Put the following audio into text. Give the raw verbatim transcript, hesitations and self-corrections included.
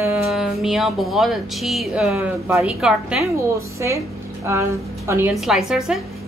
मियाँ बहुत अच्छी बारीक काटते हैं वो उससे अनियन स्लाइसर से।